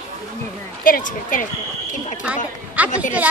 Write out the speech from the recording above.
テラチ君、テラチ君、キーパー、キーパー。あと一人。